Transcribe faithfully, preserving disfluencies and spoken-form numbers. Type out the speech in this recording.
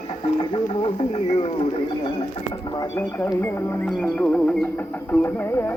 ഇരുമുടിയോടെ ഞാൻ മല കയറുമ്പോൾ തുണയ.